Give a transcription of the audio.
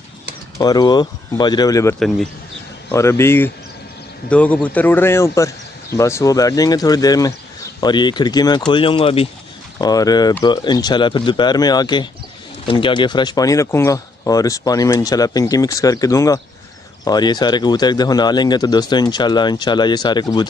और वो बाजरे वाले बर्तन भी। और अभी दो कबूतर उड़ रहे हैं ऊपर, बस वो बैठ जाएंगे थोड़ी देर में। और ये खिड़की मैं खोल जाऊंगा अभी, और इंशाल्लाह फिर दोपहर में आके इनके आगे फ़्रेश पानी रखूँगा और उस पानी में इंशाल्लाह पिंकी मिक्स करके दूँगा। और ये सारे कबूतर एक दफ़ा नहा लेंगे तो दोस्तों इंशाल्लाह ये सारे कबूतर।